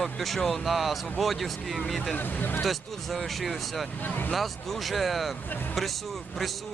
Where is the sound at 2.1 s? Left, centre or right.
Left.